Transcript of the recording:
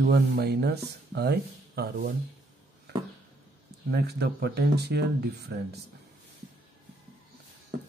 1 minus I R1. Next, the potential difference.